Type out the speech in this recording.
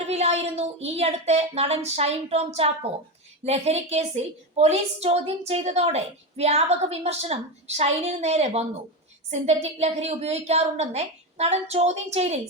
ായിരുന്നു ഈ അടുത്തെ നടൻ ഷൈൻ ടോം ചാക്കോ. ലഹരി കേസിൽ പോലീസ് ചോദ്യം ചെയ്തതോടെ വ്യാപക വിമർശനം ഷൈനിന് നേരെ വന്നു. സിന്തറ്റിക് ലഹരി ഉപയോഗിക്കാറുണ്ടെന്ന് നടൻ ചോദ്യം ചെയ്യലിൽ.